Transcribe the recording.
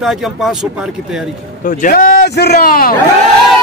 है कि हम 500 पार की तैयारी करें। तो जय श्री राम।